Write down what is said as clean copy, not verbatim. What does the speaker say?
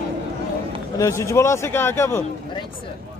Nechinchi bolasi ekan aka bu? Birinchisi.